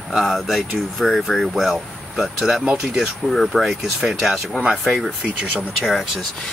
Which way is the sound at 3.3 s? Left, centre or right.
Centre.